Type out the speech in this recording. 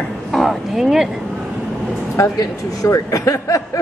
Oh, dang it. I was getting too short.